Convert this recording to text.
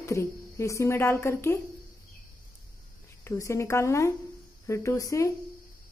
3, फिर इसी में डाल करके 2 से निकालना है, फिर 2 से।